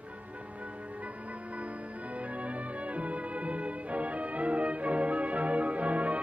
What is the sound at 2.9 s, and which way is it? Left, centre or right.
Music, right.